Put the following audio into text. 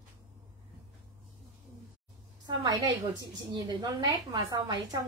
Sao máy này của chị nhìn thấy nó nét mà sao máy trong.